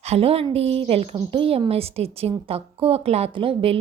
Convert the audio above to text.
Hello అండి, welcome to MI stitching. తక్కువ క్లాత్లో.